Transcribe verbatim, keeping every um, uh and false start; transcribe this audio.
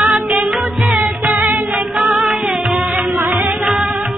के मुझे चैन कहाँ है।